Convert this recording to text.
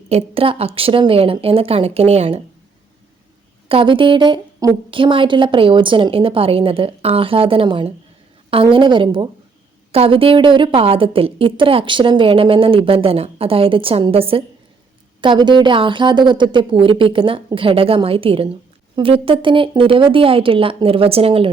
എത്ര അക്ഷരം വേണം എന്ന കണക്കിനെയാണ്. കവിതയുടെ മുഖ്യമായിട്ടുള്ള പ്രയോജനം എന്ന് പറയുന്നത് ആഹ്ലാദനമാണ്. അങ്ങനെ വരുമ്പോൾ കവിതയുടെ ഒരു പാദത്തിൽ ഇത്ര അക്ഷരം വേണമെന്ന നിബന്ധന, അതായത് ഛന്ദസ്, കവിതയുടെ ആഹ്ലാദകത്വത്തെ പൂരിപ്പിക്കുന്ന ഘടകമായി തീരുന്നു. വൃത്തത്തിന് നിരവധിയായിട്ടുള്ള നിർവചനങ്ങളുണ്ട്.